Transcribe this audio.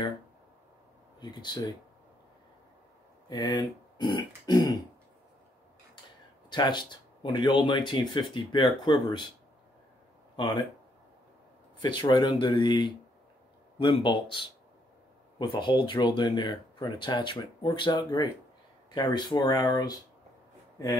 As you can see. And attached one of the old 1950 Bear quivers on it. Fits right under the limb bolts with a hole drilled in there for an attachment. Works out great. Carries 4 arrows.